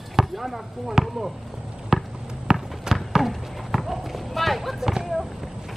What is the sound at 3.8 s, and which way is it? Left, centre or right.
Clip-clop, centre.